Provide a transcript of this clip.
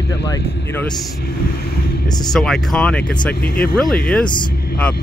That, like, you know, this is so iconic. It's like, it really is a